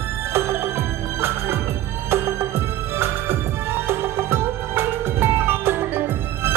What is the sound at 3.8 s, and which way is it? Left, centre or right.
Music, right.